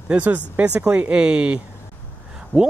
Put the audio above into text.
This was basically a wool.